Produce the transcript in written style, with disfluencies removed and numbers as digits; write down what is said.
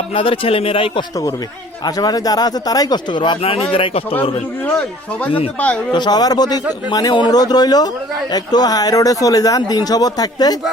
আপনাদের ছেলেমেয়েরাই কষ্ট করবে, আশেপাশে যারা আছে তারাই কষ্ট করবে, আপনারা নিজেরাই কষ্ট করবেন। তো সবার প্রতি মানে অনুরোধ রইল, একটু হাই রোডে চলে যান দিন সবর থাকতে।